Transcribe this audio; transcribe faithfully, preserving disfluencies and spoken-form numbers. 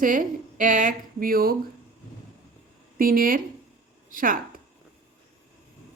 এক বিয়োগ তিনের সাত।